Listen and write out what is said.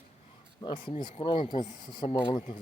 Так, собі скромно, то особо великих.